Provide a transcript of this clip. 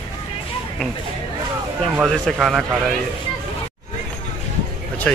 क्या मज़े से खाना खा रहा है ये। अच्छा।